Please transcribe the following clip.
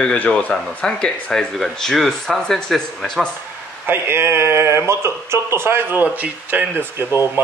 漁場さんのサンケ、サイズが13センチです。お願いします。はい、もうちょっとサイズはちっちゃいんですけど、ま